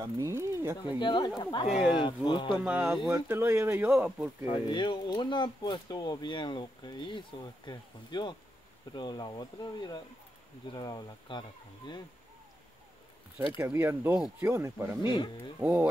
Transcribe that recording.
A mí, ya que allí, que el susto más fuerte lo llevé yo, porque... Allí una pues estuvo bien lo que hizo, es que escondió, pero la otra hubiera dado la cara también. O sea que habían dos opciones para mí. Sí. O